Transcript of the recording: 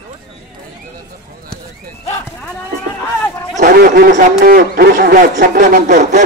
चालू असलेले सामने पुरुष विभाग संपल्यानंतर त्या.